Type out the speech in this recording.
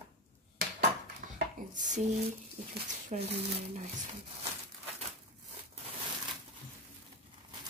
And see if it's frozen very nicely.